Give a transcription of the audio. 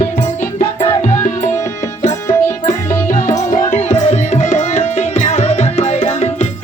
முதிர்ந்த பழம், பக்தி பணியோடு வருவோர்க்கு ஞான பழம்.